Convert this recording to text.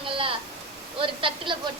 ஒரு தட்டுல போட்டு.